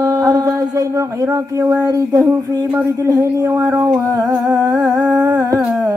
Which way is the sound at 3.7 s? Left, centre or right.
Right.